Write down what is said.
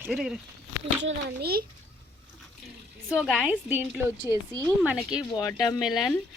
చూడండి. So guys, దీంట్లో వచ్చేసి మనకి వాటర్ మెలన్.